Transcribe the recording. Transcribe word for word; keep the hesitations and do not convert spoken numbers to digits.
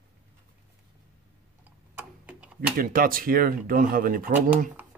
You can touch here, you don't have any problem.